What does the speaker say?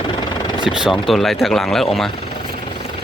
12 ต้นไล่จากหลังแล้วออกมา